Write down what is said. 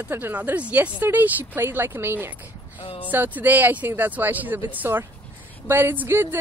Better than others. Yesterday she played like a maniac. Oh. So today I think that's why she's a bit sore. But it's good.